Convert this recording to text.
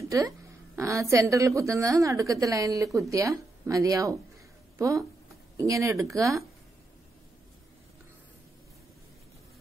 സെന്ററിൽ കുത്തുന്നത് നടുക്കത്തെ ലൈനിൽ കുത്തിയാൽ മതിയാവും. അപ്പോൾ ഇങ്ങനെ എടുക്കുക.